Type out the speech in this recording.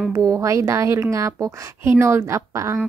Buhay dahil nga po hinold up pa ang